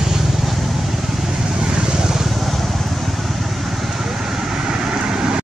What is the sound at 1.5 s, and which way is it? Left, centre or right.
Vehicle, right.